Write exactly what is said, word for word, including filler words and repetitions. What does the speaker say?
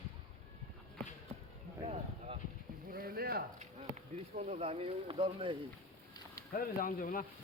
বিশ পনেরো আমি দর। হ্যাঁ, যাও যাও না।